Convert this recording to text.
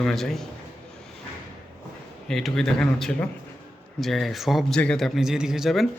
রুমে যাই। এইটুকুই দেখানোর ছিল যে সব জায়গাতে আপনি যেদিকে যাবেন।